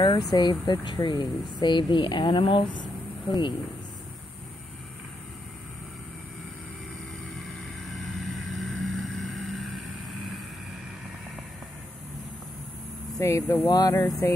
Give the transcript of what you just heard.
Save the trees, save the animals, please. Save the water, save